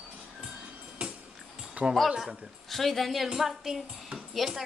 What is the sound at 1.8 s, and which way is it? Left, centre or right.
Speech, right.